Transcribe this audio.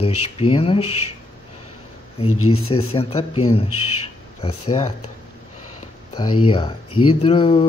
Pinos e de 60 pinos, tá certo? Tá aí, ó, Hydro.